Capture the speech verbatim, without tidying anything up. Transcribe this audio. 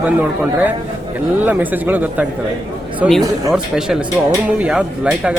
ಬಂದು ನೋಡ್ಕೊಂಡ್ರೆ ಎಲ್ಲ ಮೆಸೇಜ್ಗಳು ಗೊತ್ತಾಗ್ತವೆ. ಸೊ ಅವ್ರ ಸ್ಪೆಷಲ್. ಸೊ ಅವ್ರ ಮೂವಿ ಯಾವ್ದು ಲೈಕ್.